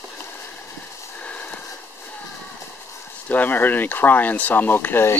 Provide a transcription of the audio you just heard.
Still haven't heard any crying, so I'm okay.